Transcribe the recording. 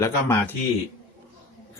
แล้วก็มาที่